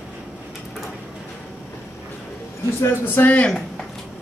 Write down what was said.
Who says the same?